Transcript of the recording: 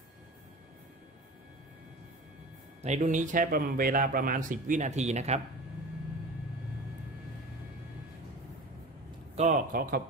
ในรุ่นนี้ใช้เวลาประมาณ10วินาทีนะครับ ก็ขอขอบ